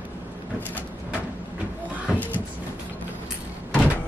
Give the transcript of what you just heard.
What?